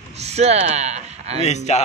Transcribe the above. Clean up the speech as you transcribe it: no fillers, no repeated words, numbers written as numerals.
Sah. Wih.